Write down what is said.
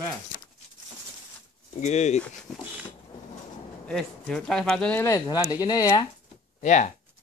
Nggih. Wis, diutak sepatune le, dolan ndek kene ya. Ya.